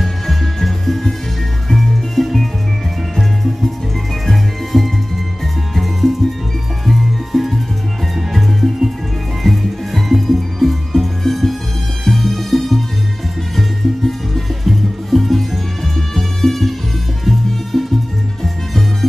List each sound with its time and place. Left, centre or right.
0.0 s music: centre